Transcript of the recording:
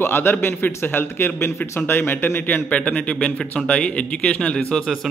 Other benefits, health care benefits ఉంటాయి, maternity and paternity benefits ఉంటాయి, educational resources.